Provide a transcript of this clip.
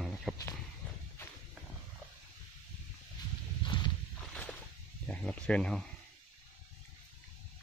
นะครับ แขกรับเชิญเฮา